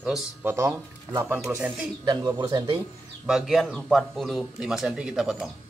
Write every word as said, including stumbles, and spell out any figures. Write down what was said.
Terus potong delapan puluh sentimeter dan dua puluh sentimeter. Bagian empat puluh lima sentimeter kita potong.